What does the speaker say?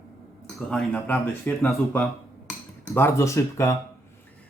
Kochani, naprawdę świetna zupa, bardzo szybka.